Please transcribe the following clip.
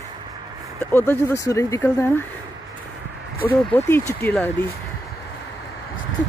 تے اودوں جدوں سورج نکلدا اے نا، اودوں بہتی چٹی لگدی۔ جتھے